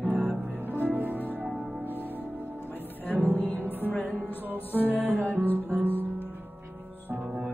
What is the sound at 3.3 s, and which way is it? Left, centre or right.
Music, left.